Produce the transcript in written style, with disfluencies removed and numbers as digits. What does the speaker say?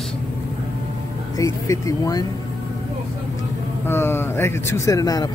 851. Actually 279 a